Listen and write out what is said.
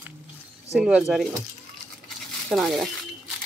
Silver ಜರಿ ಚೆನ್ನಾಗಿದೆ.